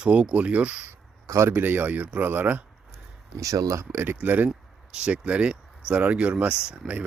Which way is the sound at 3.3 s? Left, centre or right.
Right.